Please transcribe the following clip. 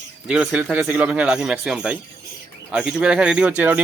যেগুলো সেল থাকে সেগুলো আমি এখানে রাখি ম্যাক্সিমামটাই। আর কিছু পেয়ারা এখানে রেডি হচ্ছে, এরাও।